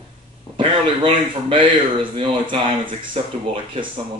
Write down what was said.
Apparently running for mayor is the only time it's acceptable to kiss someone.